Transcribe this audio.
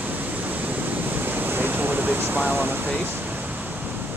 Rachel with a big smile on her face.